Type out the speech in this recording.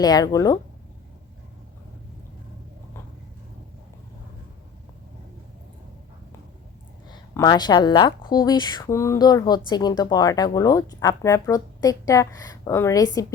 লেয়ারগুলো। মাশাআল্লাহ, খুবই সুন্দর হচ্ছে কিন্তু পরোটাগুলো। আপনার প্রত্যেকটা রেসিপি।